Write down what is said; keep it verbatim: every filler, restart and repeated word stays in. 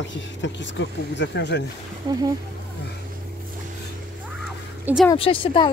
Taki, taki skok pobudza krążenie. Mhm. Idziemy przejście dalej.